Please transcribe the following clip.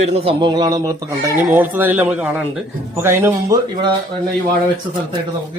വരുന്ന സംഭവങ്ങളാണ് നമ്മളിപ്പോൾ കണ്ടത്. ഇനി മുകളിലത്തെ നിലയിൽ നമ്മൾ കാണാനുണ്ട്. നമുക്ക് അതിന് മുമ്പ് ഇവിടെ പിന്നെ ഈ വാഴ വെച്ച സ്ഥലത്തായിട്ട് നമുക്ക്.